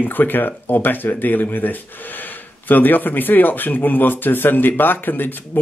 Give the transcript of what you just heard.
Quicker or better at dealing with this. So they offered me three options. One was to send it back, and